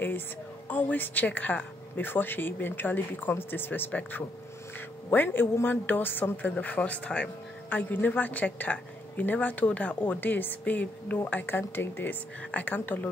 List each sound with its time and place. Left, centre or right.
0.7 s a woman's voice: left